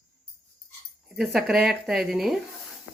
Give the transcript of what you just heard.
ಈಗ ಸಕ್ಕರೆ ಹಾಕ್ತಾಯಿದ್ದೀನಿ.